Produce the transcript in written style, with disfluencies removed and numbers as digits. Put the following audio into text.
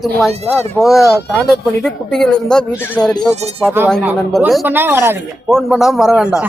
வாங்கிக்கலாம். அது போக கான்டாக்ட் பண்ணிட்டு குட்டிகள் இருந்தா வீட்டுக்கு நேரடியாக போய் பார்த்து வாங்கிக்கலாம் நண்பர்களே. ஃபோன் பண்ணாம வராதீங்க. ஃபோன் பண்ணாம வர வேண்டாம்.